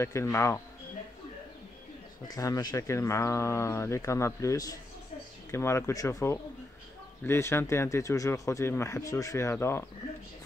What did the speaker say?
صارت لها مشاكل مع les Canal Plus كيما راكم تشوفوا. Les chaînes TNT toujours خوتي ما حبسوش في هذا.